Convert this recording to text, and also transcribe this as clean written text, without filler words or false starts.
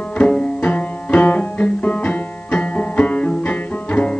(no speech)